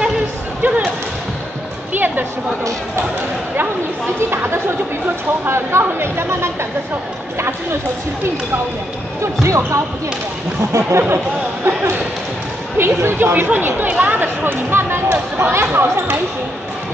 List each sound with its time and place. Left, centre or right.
0.6 s basketball bounce: right
2.0 s a sound: right
4.3 s chatter: right
5.5 s speech: right
9.2 s speech: right
10.7 s speech: right
12.7 s speech: right
13.8 s speech: right
14.2 s speech: right